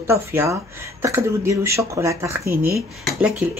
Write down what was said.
طوفيا، تقدروا ديروا chocolat à tartiner، لكن.